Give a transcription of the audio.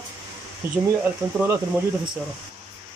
في جميع الكنترولات الموجودة في السيارة.